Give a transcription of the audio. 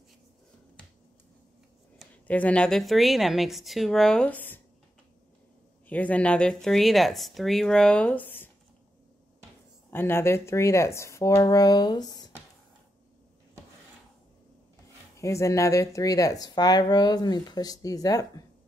There's another 3, that makes 2 rows. Here's another 3, that's 3 rows. Another 3, that's 4 rows. Here's another 3, that's 5 rows. Let me push these up.